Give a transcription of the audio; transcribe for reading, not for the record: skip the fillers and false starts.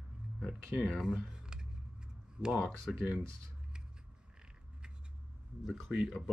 That cam locks against the cleat above.